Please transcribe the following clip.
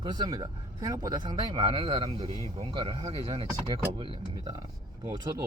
그렇습니다. 생각보다 상당히 많은 사람들이 뭔가를 하기 전에 지레 겁을 냅니다. 뭐 저도.